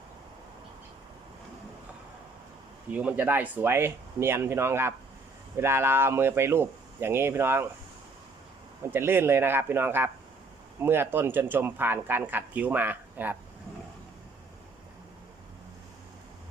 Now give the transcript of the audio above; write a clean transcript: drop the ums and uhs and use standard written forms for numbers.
ผิวมันจะได้สวยเนียนพี่น้องครับ เวลาเราเอามือไปลูบอย่างนี้พี่น้อง มันจะลื่นเลยนะครับ พี่น้องครับ เมื่อต้นชวนชมผ่านการขัดผิวมานะครับ